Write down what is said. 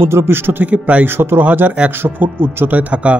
সমুদ্রপৃষ্ঠ থেকে প্রায় 17,100 ফুট উচ্চতায় থাকা।